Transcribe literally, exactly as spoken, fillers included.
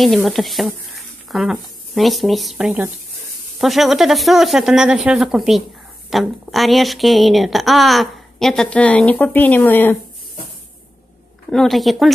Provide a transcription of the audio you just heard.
Едем, это все на весь месяц пройдет. Потому что вот это соус, это надо все закупить. Там орешки или это. А, этот, не купили мы, ну, такие кунжутные.